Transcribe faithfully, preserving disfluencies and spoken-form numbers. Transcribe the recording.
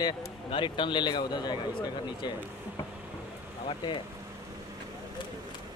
गाड़ी टर्न ले लेगा, उधर जाएगा, इसका घर नीचे है।